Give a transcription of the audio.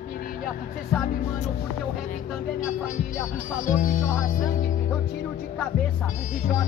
Virilha. Cê sabe, mano, porque o rap também é minha família. Falou que jorra sangue, eu tiro de cabeça e jogo.